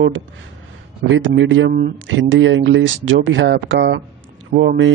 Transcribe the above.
With medium Hindi या English जो भी है आपका, वो हमें।